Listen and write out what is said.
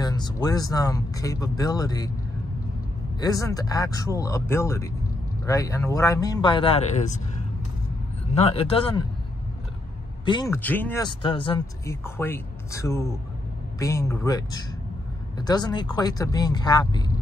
Wisdom, capability isn't actual ability, right? And what I mean by that is, being genius doesn't equate to being rich. It doesn't equate to being happy.